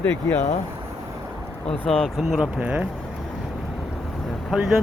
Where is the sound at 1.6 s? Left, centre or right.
Centre.